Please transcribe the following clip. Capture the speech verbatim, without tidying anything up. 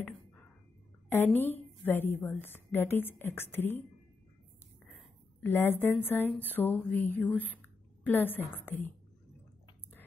Any variables, that is x three less than sign, so we use plus x three.